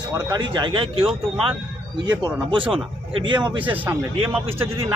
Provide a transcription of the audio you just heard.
সরকারি জায়গায় কেউ তোমার ইয়ে করো না, বসো না। এই ডিএম অফিসের সামনে, ডিএম অফিসটা যদি না।